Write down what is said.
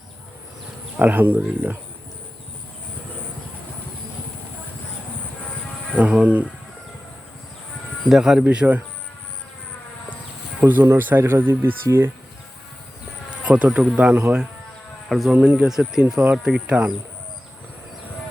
আলহামদুলিল্লাহ। এখন দেখার বিষয় ওজনের 4 কেজি বিছিয়ে কতটুকু দান হয়, আর জমিন গেছে 3 পাওয়ার থেকে টান।